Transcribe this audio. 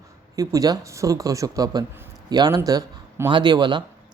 ही पूजा सुरू करू शकतो आपण. यानंतर महादेवाला.